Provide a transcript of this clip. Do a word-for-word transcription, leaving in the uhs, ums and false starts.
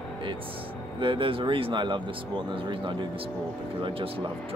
It's there, there's a reason I love this sport, and there's a reason I do this sport, because I just love